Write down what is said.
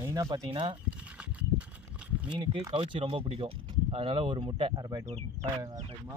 மெயினாக பார்த்தீங்கன்னா மீனுக்கு கவுச்சி ரொம்ப பிடிக்கும். அதனால் ஒரு முட்டை அரை பாக்கெட், ஒரு முட்டை அரை பாக்கெட்.